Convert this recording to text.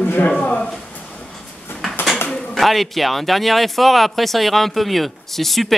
Allez Pierre, un dernier effort et après ça ira un peu mieux. C'est super.